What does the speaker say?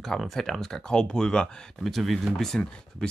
Und fettarmes Kakaopulver, damit so ein bisschen.